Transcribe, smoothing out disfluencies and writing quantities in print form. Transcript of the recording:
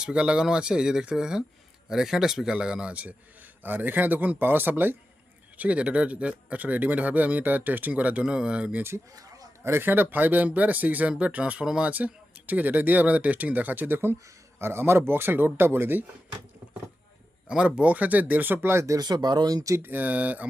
Speaker লাগানো আছে, এই যে দেখতে পাচ্ছেন। আর এখানে একটা স্পিকার লাগানো আছে। আর এখানে দেখুন পাওয়ার সাপ্লাই, ঠিক আছে। এটা একটা রেডিমেডভাবে আমি এটা টেস্টিং করার জন্য নিয়েছি। আর এখানে একটা 5 ampere 6 ampere transformer আছে, ঠিক আছে। এটা দিয়ে আপনাদের টেস্টিং দেখাচ্ছি, দেখুন। আর আমার বক্সের লোডটা বলে দিই। আমার বক্স আছে 150 প্লাস 150 12 ইঞ্চি।